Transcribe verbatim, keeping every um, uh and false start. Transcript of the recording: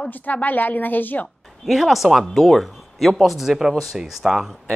De trabalhar ali na região. Em relação à dor, eu posso dizer pra vocês, tá?